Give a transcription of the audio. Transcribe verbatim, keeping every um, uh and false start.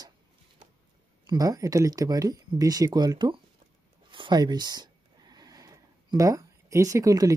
বা এটা লিখতে পারি বিশ equal to five H বা H equal to.